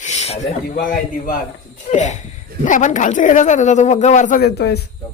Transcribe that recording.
अरे दिमाग आहे दिमाग. नाही, पण खालचं येतच आहे तुझा, तू फक्त वरचाच येतोयस.